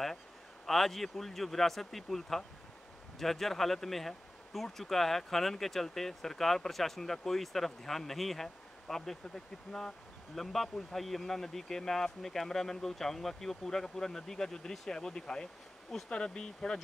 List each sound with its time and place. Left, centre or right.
0.7 s speech: centre; by 16.8 s left